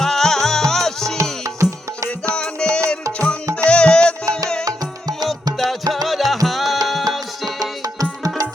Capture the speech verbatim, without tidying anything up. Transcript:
বাসি, সে গানের ছন্দে দিলে মুক্তা ঝরা হাসি।